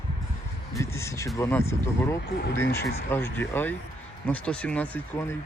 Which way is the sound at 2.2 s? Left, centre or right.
Left.